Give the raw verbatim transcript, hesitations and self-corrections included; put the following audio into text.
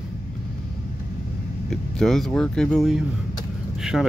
It does work, I believe. Shut